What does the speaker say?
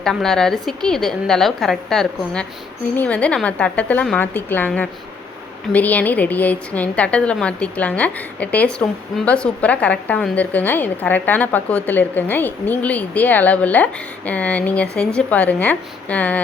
Tumbler அரிசிக்கு இது இந்த அளவு கரெக்டாக இருக்குங்க. இனி வந்து நம்ம தட்டத்தில் மாற்றிக்கலாங்க. பிரியாணி ரெடி ஆயிடுச்சுங்க. இந்த தட்டத்தில் மாற்றிக்கலாங்க. டேஸ்ட் ரொம்ப சூப்பராக கரெக்டாக வந்திருக்குங்க. இது கரெக்டான பக்குவத்தில் இருக்குங்க. நீங்களும் இதே அளவில் நீங்கள் செஞ்சு பாருங்கள்.